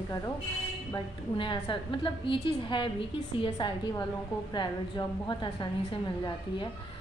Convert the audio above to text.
करो। बट उन्हें ऐसा, मतलब ये चीज़ है भी कि CSIT वालों को प्राइवेट जॉब बहुत आसानी से मिल जाती है।